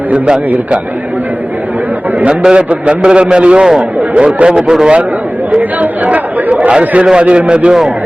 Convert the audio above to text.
இருந்தாங்க, இருக்காங்க. நண்பர்கள் மேலேயும் அவர் கோபப்படுவார், அரசியல்வாதிகள் மேலேயும்.